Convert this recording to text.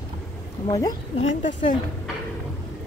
Como allá, la gente se